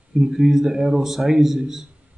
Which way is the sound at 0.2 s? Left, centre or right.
Centre.